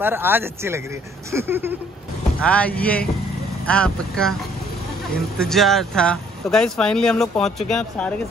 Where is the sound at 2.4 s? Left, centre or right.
Centre.